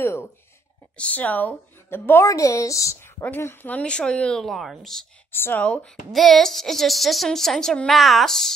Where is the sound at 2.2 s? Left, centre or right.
Left.